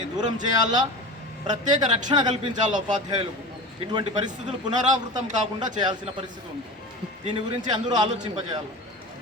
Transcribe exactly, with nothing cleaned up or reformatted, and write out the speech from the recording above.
దూరం చేయాలా, ప్రత్యేక రక్షణ కల్పించాలా ఉపాధ్యాయులకు. ఇటువంటి పరిస్థితులు పునరావృతం కాకుండా చేయాల్సిన పరిస్థితి ఉంది. దీని గురించి అందరూ ఆలోచింపజేయాలి.